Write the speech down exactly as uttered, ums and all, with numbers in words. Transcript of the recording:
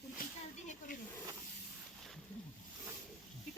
हे करू दे.